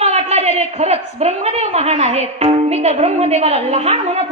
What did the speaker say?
वाटला, अरे खरंच ब्रह्मदेव महान आहेत, मी तर ब्रह्मदेवाला लहान म्हणत.